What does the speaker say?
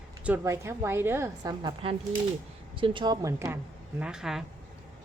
จดไว้แคปไว้เด้อสำหรับท่านที่ชื่นชอบเหมือนกันนะคะ